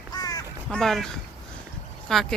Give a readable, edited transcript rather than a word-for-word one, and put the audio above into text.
আবার কাকে।